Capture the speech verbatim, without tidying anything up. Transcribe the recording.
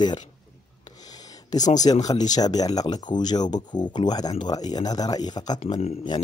L'essentiel نخلي الشعب يعلق لك ويجاوبك، وكل واحد عنده رأي. أنا هذا رأيي فقط من يعني.